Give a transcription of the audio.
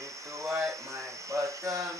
To wipe my bottom.